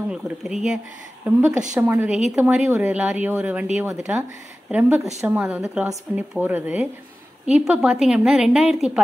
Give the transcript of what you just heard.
உங்களுக்கு ஒரு பெரிய ரொம்ப கஷ்டமானது. ஏற்ற மாதிரி ஒரு லாரியோ ஒரு வண்டியோ வந்துட்டால் ரொம்ப கஷ்டமாக அதை வந்து கிராஸ் பண்ணி போகிறது. இப்போ பார்த்தீங்க அப்படின்னா 2010.